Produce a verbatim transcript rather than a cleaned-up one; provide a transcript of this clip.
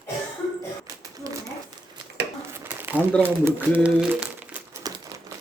Andhra murukku.